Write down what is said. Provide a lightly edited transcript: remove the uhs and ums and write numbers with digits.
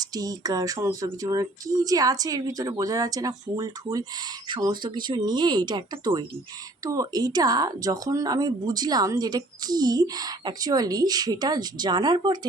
Sticker সমস্ত কিছু, মানে কী যে আছে এর ভিতরে বোঝা যাচ্ছে না, ফুল টুল সমস্ত কিছু নিয়ে এইটা একটা তৈরি। তো এইটা যখন আমি বুঝলাম যে এটা কী অ্যাকচুয়ালি, সেটা জানার পর।